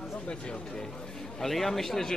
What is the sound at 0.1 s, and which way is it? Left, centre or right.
Speech, left.